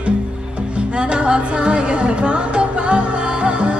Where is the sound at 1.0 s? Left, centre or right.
Right.